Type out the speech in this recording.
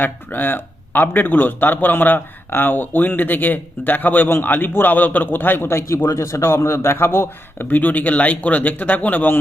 আপডেটগুলো তারপর আমরা উইন্ডি থেকে দেখাবো এবং আলিপুর আবহাওয়া দপ্তর কোথায় কোথায় কী বলেছে সেটাও আপনাদের দেখাবো। ভিডিওটিকে লাইক করে দেখতে থাকুন এবং।